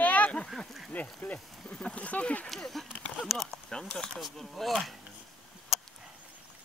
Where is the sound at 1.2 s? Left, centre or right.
Left.